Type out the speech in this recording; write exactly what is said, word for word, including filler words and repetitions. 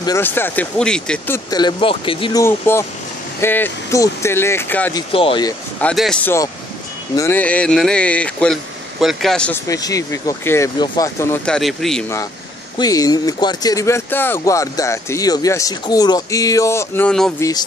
State pulite tutte le bocche di lupo e tutte le caditoie. Adesso non è, non è quel, quel caso specifico che vi ho fatto notare prima. Qui in quartiere Libertà, guardate, io vi assicuro, io non ho visto.